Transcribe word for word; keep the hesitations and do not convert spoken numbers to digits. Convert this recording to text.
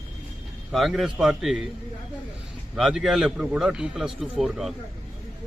Congress party రాజకీయాలు ఎప్పుడు కూడా two plus two four కాదు.